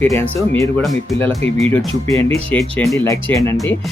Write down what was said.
Experience. మీరు కూడా మీ పిల్లలకి ఈ వీడియో చూపియండి, షేర్ చేయండి, లైక్ చేయండి అండి.